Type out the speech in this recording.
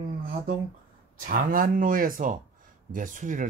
하동 장안로에서 이제 수리를.